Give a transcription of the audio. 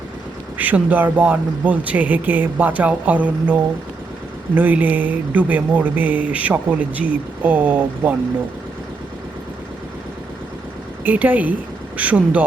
সুন্দরবন বলছে হেঁকে বাঁচাও অরণ্য, নইলে ডুবে মরবে সকল জীব ও বন্য। এটাই সুন্দর।